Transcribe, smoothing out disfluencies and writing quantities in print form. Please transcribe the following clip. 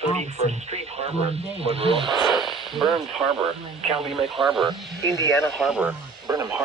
31st Street Harbor, Monroe Harbor, Burns Harbor, Calumet Harbor, Indiana Harbor, Burnham Harbor.